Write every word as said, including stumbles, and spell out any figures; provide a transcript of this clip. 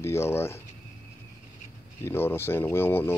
Be all right. You know what I'm saying? We don't want no